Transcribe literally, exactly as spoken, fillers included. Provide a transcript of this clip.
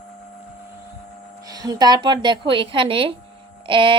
তারপর দেখো এখানে।